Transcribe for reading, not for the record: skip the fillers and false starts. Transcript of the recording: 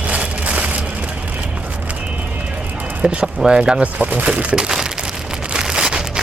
এটা সব garments cotton ফেব্রিক্সের।